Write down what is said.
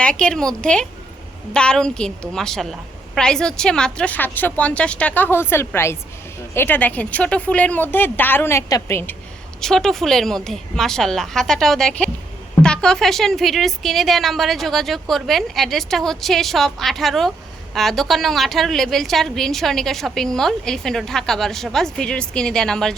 ব্ল্যাকের মধ্যে দারুণ কিন্তু মাশাল্লাহ। প্রাইস হচ্ছে মাত্র 750 টাকা হোলসেল প্রাইস। এটা দেখেন ছোট ফুলের মধ্যে দারুণ একটা প্রিন্ট, ছোট ফুলের মধ্যে মাশাল্লাহ। হাতাটাও দেখেন। তাকওয়া ফ্যাশন ভিডিওর স্ক্রিনে দেওয়া নাম্বারে যোগাযোগ করবেন। অ্যাড্রেসটা হচ্ছে শপ 18, দোকান নং 18, level 4, green Swarnika shopping mall, Elephant Road, Dhaka 1205। ভিডিওর স্ক্রিনে দেওয়া নাম্বার।